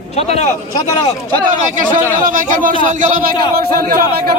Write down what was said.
17 17 17। বাইকের শোল গেল, বাইকের বড় শোল গেল, বাইকের বড় শোল গেল, বাইকের।